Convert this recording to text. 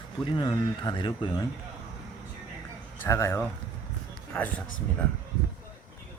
뿌리는 다 내렸고요. 작아요. 아주 작습니다.